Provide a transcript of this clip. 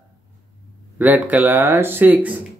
Red color 6.